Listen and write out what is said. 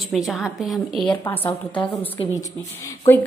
में जहाँ पे हम air pass out होता है, अगर उसके बीच में कोई।